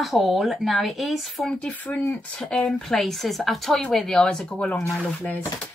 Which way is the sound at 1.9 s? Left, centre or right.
Left.